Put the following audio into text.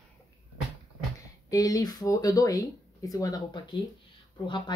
Eu doei esse guarda-roupa aqui pro rapaz.